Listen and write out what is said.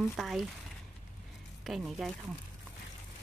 Tay. Cây này gai không?